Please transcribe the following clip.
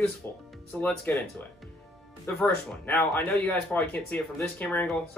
Useful. So let's get into it. The first one. Now, I know you guys probably can't see it from this camera angle, so